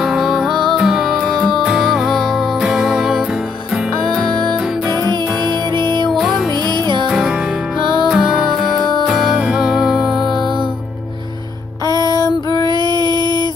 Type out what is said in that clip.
I need it warm me up and breathe.